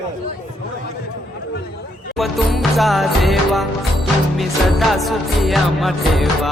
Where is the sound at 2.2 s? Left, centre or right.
Centre.